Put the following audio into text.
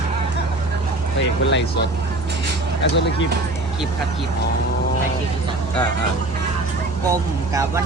พระเอกเป็นไลฟ์สด ไลฟ์สดหรือคลิป คลิปครับ คลิป อ๋อ ถ่ายคลิปอยู่ ก้มกับวัน